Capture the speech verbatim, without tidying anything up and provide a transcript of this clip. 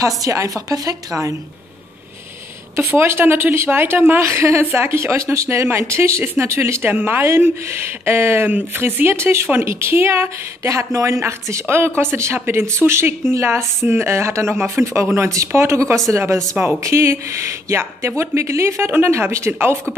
Passt hier einfach perfekt rein. Bevor ich dann natürlich weitermache, sage ich euch noch schnell, mein Tisch ist natürlich der Malm ähm, Frisiertisch von Ikea. Der hat neunundachtzig Euro gekostet. Ich habe mir den zuschicken lassen. Äh, hat dann nochmal fünf Euro neunzig Porto gekostet, aber das war okay. Ja, der wurde mir geliefert und dann habe ich den aufgebaut.